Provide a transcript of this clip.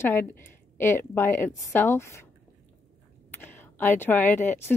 Tried it by itself. I tried it.